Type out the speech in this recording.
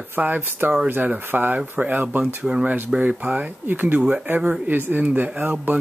5 stars out of 5 for Lubuntu and Raspberry Pi. You can do whatever is in the